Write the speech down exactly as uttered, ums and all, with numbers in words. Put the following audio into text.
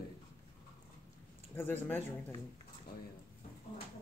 Because there's a measuring thing. Oh yeah.